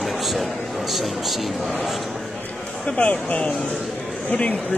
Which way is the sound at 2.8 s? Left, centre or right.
Left.